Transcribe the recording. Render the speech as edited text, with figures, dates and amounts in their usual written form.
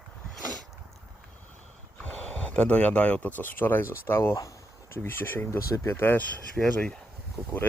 Te dojadają to, co z wczoraj zostało. Oczywiście się im dosypie też świeżej kukurydzy.